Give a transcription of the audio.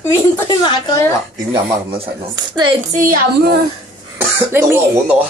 面對埋佢啦。點飲啊？咁樣成咯。你知飲啦。你倒落碗度啊！